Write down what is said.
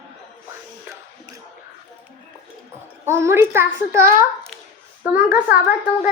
অমৃত আসো তো, তোমাকে সবাই তোমাকে।